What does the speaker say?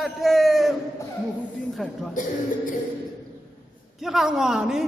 Ntate Moruti Nkgethwa ke rangwane.